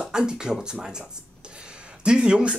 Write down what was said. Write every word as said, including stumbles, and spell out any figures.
Antikörper zum Einsatz. Diese Jungs